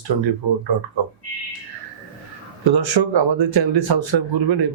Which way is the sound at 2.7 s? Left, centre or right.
Right.